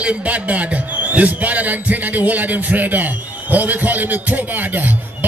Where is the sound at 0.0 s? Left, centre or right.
Right.